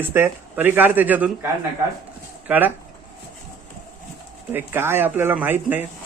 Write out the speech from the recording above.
दिसतंय परी, काढ त्याच्यातून. काढ ना, काढ. काढा. ते काय आपल्याला माहित नाही.